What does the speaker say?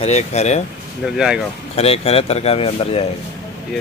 खड़े खड़े अंदर जाएगा, खड़े खड़े तड़का में अंदर जाएगा। ये।